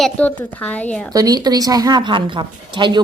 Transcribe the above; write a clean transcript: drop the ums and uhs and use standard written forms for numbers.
ตัวสุดท้ายแล้ว ตัวนี้ใช้5,000ครับ ใช้เยอะ